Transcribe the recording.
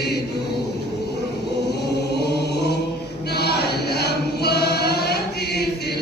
مع الأموات في.